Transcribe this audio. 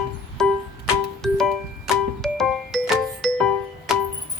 (no speech)